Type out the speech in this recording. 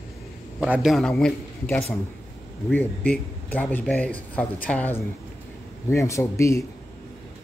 What I done, I went and got some real big garbage bags because the tires and rim so big.